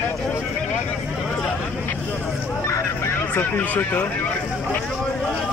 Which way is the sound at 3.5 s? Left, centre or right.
Left.